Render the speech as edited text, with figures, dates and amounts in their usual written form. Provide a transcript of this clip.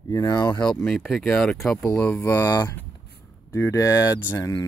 You know, helped me pick out a couple of doodads and